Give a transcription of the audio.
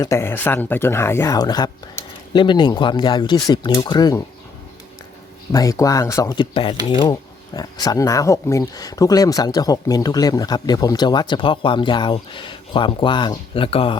ตั้งแต่สั้นไปจนหายาวนะครับ เล่มที่ 1 ความยาวอยู่ที่ 10 นิ้วครึ่ง ใบกว้าง 2.8 นิ้ว สันหนา 6 มิล ทุกเล่มสันจะ 6 มิลทุกเล่มนะครับ เดี๋ยวผมจะวัดเฉพาะความยาวความกว้าง แล้วก็